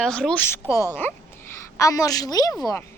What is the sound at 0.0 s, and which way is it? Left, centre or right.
A woman's voice, centre.